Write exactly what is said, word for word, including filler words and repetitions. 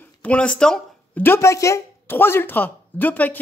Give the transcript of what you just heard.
Pour l'instant, deux paquets, trois ultras. Deux paquets.